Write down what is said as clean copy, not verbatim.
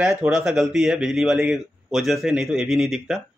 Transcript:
है, थोड़ा सा गलती है बिजली वाले के वजह से, नहीं तो ये भी नहीं दिखता।